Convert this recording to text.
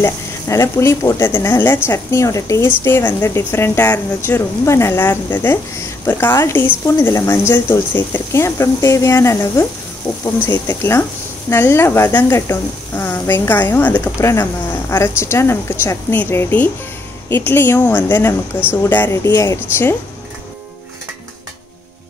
நல்லா புளி போட்டதுனால சட்னியோட டேஸ்ட்டே வந்து டிஃப்ரெண்ட்டாக இருந்துச்சு, ரொம்ப நல்லா இருந்தது. ஒரு 1/4 டீஸ்பூன் இதில் மஞ்சள் தூள் சேர்த்துருக்கேன். அப்புறம் தேவையான அளவு உப்பும் சேர்த்துக்கலாம். நல்லா வதங்கட்டும் வெங்காயம். அதுக்கப்புறம் நம்ம அரைச்சிட்டா நமக்கு சட்னி ரெடி. இட்லியும் வந்து நமக்கு சூடாக ரெடி ஆயிடுச்சு.